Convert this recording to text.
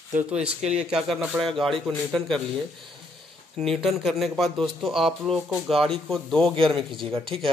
दोस्तों इसके लिए क्या करना पड़ेगा, गाड़ी को न्यूट्रल कर लिए। न्यूट्रल करने के बाद दोस्तों आप लोगों को गाड़ी को 2 गियर में कीजिएगा, ठीक है।